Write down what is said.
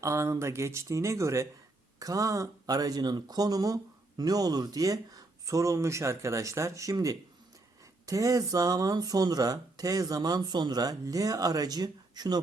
Anında geçtiğine göre K aracının konumu ne olur diye sorulmuş arkadaşlar. Şimdi T zaman sonra L aracı şu